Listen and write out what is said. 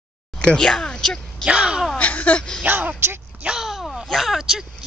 Go. Yeah, trick, yeah. Yeah, trick, yeah. Yeah, trick.